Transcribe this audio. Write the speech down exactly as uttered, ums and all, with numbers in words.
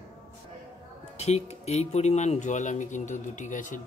ঠিক এই পরিমাণ জল আমি কিন্তু দুটি গাছের।